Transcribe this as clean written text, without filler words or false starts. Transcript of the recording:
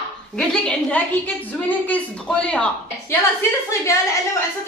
قالت لك عندها كيكات زوينين كيصدقوا ليها. يلا سيري صيبيها لعل وعسى.